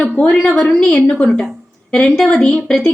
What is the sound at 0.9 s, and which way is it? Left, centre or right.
Speech, centre.